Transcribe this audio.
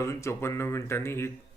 54 मिनिटांनी ही.